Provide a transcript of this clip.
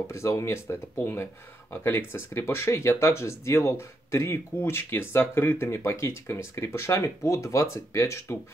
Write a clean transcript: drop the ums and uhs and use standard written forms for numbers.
Призового места, это полная коллекция скрепышей. Я также сделал 3 кучки с закрытыми пакетиками с крепышами по 25 штук.